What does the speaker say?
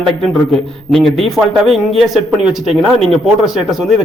கான்டாக்ட்னு இருக்கு. நீங்க டிஃபால்ட்டாவே இங்கேயே செட் பண்ணி வச்சுட்டீங்கன்னா நீங்க போடுற ஸ்டேட்டஸ் வந்து இதை